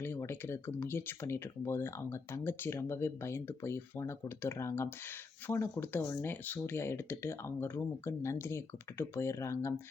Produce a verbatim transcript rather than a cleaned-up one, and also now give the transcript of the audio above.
உடைக்கிறதுக்கு முயற்சி பண்ணிகிட்டு இருக்கும்போது அவங்க தங்கச்சி ரொம்பவே பயந்து போய் ஃபோனை கொடுத்துட்றாங்க. ஃபோனை கொடுத்த உடனே சூர்யா எடுத்துகிட்டு அவங்க ரூமுக்கு நந்தினியை கூப்பிட்டுட்டு போயிடுறாங்க.